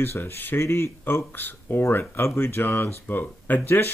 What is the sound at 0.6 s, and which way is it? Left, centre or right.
Speech, left.